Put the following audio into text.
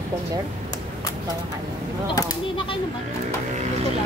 Tender? Parang kain. Hindi na kayo naman. Dito lang.